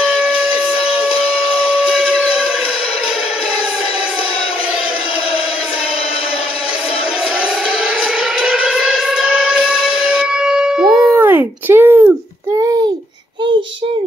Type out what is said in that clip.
1, 2, 3, hey shoot.